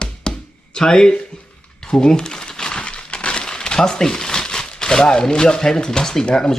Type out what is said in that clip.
ใช้ ถุง พลาสติก ก็ได้วันนี้เลือกใช้เป็นถุงพลาสติกนะฮะท่านผู้ชม